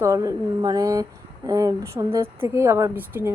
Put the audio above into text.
মানে সন্ধ্যের থেকেই আবার বৃষ্টি নেমে।